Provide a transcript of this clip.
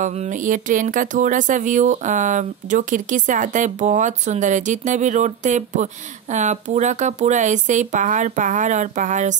ये ट्रेन का थोड़ा सा व्यू जो खिड़की से आता है बहुत सुंदर है। जितने भी रोड थे पूरा का पूरा ऐसे ही पहाड़ पहाड़ और पहाड़।